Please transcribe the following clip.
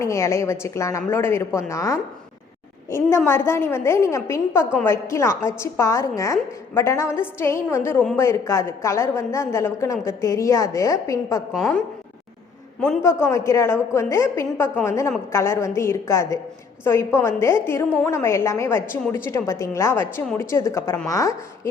நீங்கள் இலையை வச்சுக்கலாம், நம்மளோட விருப்பம் தான். இந்த மருதாணி வந்து நீங்கள் பின்பக்கம் வைக்கலாம், வச்சு பாருங்கள். பட் ஆனால் வந்து ஸ்டெயின் வந்து ரொம்ப இருக்காது, கலர் வந்து அந்த அளவுக்கு நமக்கு தெரியாது. பின்பக்கம் முன்பக்கம் வைக்கிற அளவுக்கு வந்து பின்பக்கம் வந்து நமக்கு கலர் வந்து இருக்காது. ஸோ இப்போ வந்து திரும்பவும் நம்ம எல்லாமே வச்சு முடிச்சிட்டோம் பார்த்தீங்களா. வச்சு முடிச்சதுக்கப்புறமா.